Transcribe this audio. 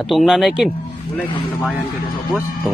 Atong nanay kin. Walay ka malabayan ka sa ubos.